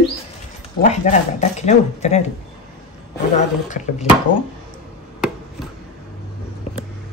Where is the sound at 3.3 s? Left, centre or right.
Left.